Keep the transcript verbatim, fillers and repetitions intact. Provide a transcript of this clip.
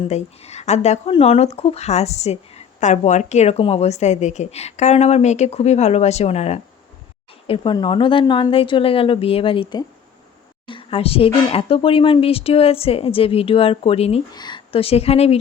নন্দাই। আর দেখো ননদ খুব হাসছে তার বরকে এরকম অবস্থায় দেখে, কারণ আমার মেয়েকে খুবই ভালোবাসে ওনারা। এরপর ননদ আর নন্দাই চলে গেল বিয়ে বাড়িতে। আর সেই দিন এত পরিমাণ বৃষ্টি হয়েছে যে ভিডিও আর করিনি, তো সেখানে।